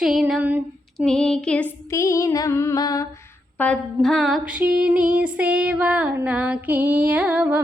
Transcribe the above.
నీకిస్తీనమ్మ పద్మాక్షి నీ సేవ నాకీయవమ్మ.